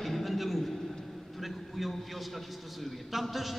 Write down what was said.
Nie będę mówił, które kupują w wioskach i stosują je. Tam też